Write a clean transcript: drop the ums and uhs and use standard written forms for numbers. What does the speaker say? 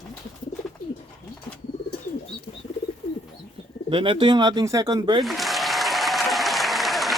Then ito yung ating second bird.